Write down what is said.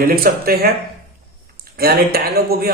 लिख सकते हैं, यानी टैनो को भी।